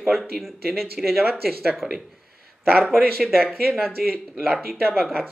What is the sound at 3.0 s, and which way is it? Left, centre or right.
Speech, centre.